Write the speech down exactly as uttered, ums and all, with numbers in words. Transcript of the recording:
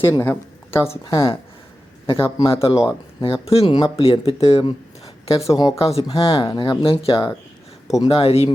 เซลนะครับ เก้าสิบห้า นะครับมาตลอดนะครับเพิ่งมาเปลี่ยนไปเติมแก๊สโซฮอล์เก้าสิบห้า นะครับ เนื่องจากผมได้รี